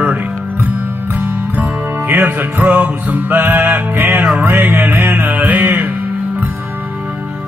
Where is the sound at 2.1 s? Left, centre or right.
Right.